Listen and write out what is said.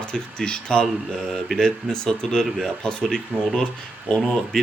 Artık dijital bilet mi satılır veya Passolig mi olur onu.